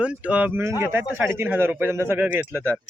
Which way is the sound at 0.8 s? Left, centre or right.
Right.